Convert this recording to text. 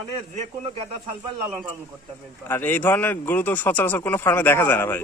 মানে যে কোনো গেদা সালপাল লালন পালন করতে পারবে। আর এই ধরনের গরু তো সচরাচর কোনো ফার্মে দেখা যায় না ভাই।